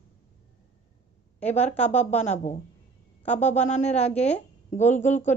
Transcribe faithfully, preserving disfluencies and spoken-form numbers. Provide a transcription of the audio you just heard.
এবার কাবাব বানাবো। কাবাব বানানোর আগে গোল গোল করে।